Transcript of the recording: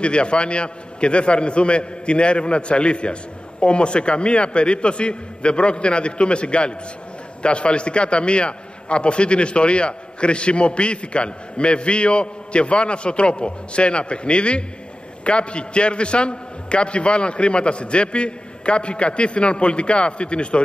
Τη διαφάνεια και δεν θα αρνηθούμε την έρευνα της αλήθειας. Όμως σε καμία περίπτωση δεν πρόκειται να δεχτούμε συγκάλυψη. Τα ασφαλιστικά ταμεία από αυτή την ιστορία χρησιμοποιήθηκαν με βίαιο και βάναυσο τρόπο σε ένα παιχνίδι. Κάποιοι κέρδισαν, κάποιοι βάλαν χρήματα στην τσέπη, κάποιοι κατήφθηναν πολιτικά αυτή την ιστορία.